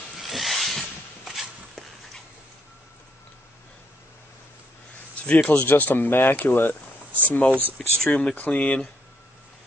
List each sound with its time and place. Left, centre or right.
0.2 s a sound: centre
5.2 s speech: left
7.2 s speech: left
8.0 s speech: centre